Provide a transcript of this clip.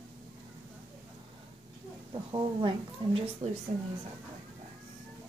The whole length, and just loosen these up like this.